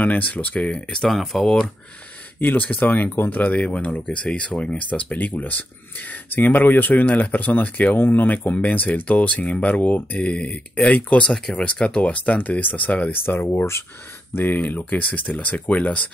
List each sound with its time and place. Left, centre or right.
0.0 s speech: left
0.6 s speech: centre
2.4 s speech: left
13.1 s speech: left